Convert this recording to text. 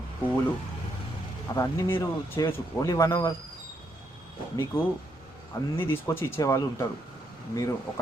పువ్వులు అవన్నీ మీరు చేయొచ్చు. ఓన్లీ 1 అవర్ మీకు అన్నీ తీసుకొచ్చి ఇచ్చేవాళ్ళు ఉంటారు. మీరు ఒక.